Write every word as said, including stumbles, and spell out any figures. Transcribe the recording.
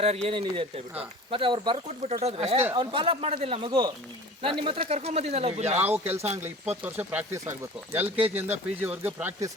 ಯಾರ್ಯಾರಿಗೆ ಏನೇನಿದೆ ಅಂತ ಹೇಳ್ಬಿಟ್ಟು. ಮತ್ತೆ ಅವ್ರು ಬರ್ಕೊಟ್ಬಿಟ್ಟು ಹೊರಟೋದ್ರೆ ಅವ್ನು ಫಾಲೋ ಅಪ್ ಮಾಡೋದಿಲ್ಲ ಮಗು. ನಾನು ನಿಮ್ಮ ಹತ್ರ ಕರ್ಕೊಂಡ್ ಬಂದಿದ್ದಲ್ಲ ಒಬ್ಬನ್ನ. ಯಾವ ಕೆಲಸ ಆಗ್ಲಿ, ಇಪ್ಪತ್ತು ವರ್ಷ ಪ್ರಾಕ್ಟೀಸ್ ಆಗಬೇಕು. L K ಜಿಯಿಂದ P ಜಿವರೆಗೆ practice.